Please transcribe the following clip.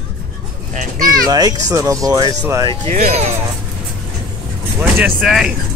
And he likes little boys like you. What'd you say?